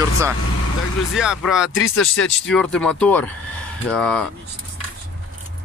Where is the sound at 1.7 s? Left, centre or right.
Left.